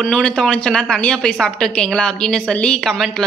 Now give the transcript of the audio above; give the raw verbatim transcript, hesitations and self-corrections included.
சாப்பிடணும்னு தோணுச்சுன்னா தனியாக போய் சாப்பிட்ருக்கீங்களா அப்படின்னு சொல்லி கமெண்ட்ல.